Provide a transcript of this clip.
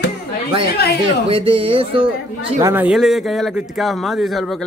Vaya, después de eso, chivo. La Nayeli dice que ella la criticaba más, dice algo que